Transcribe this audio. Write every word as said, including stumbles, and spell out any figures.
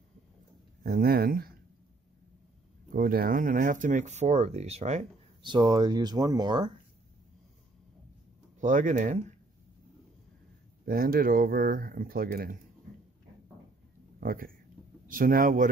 And then go down, and I have to make four of these, right? So I'll use one more, plug it in, bend it over, and plug it in. Okay, so now what